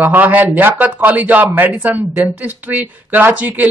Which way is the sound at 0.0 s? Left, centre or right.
Right.